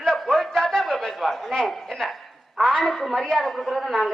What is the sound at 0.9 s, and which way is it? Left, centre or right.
Chatter, centre.